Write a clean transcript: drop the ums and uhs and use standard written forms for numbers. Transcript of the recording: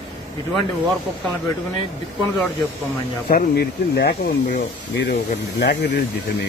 ఇటువంటి ఊర కుక్కలను పెట్టుకుని దిక్కున చోట చెప్పుకోమని చెప్పారు. సార్, మీరు ఇచ్చిన లేఖ, మీరు ఒక లేఖ రిలీజ్ చేశారు. మీ.